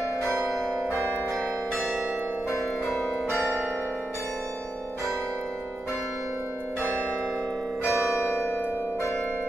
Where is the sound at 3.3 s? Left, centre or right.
Centre.